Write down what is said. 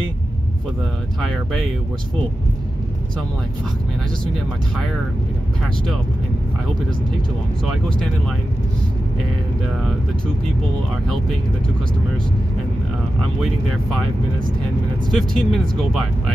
For the tire bay was full. So I'm like, fuck man, I just need to have my tire, patched up, and I hope it doesn't take too long. So I go stand in line, and the two people are helping the two customers, and I'm waiting there 5 minutes, 10 minutes, 15 minutes go by.